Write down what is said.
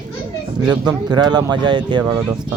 एकदम फिरायला मजा येते बघा दोस्तांनो.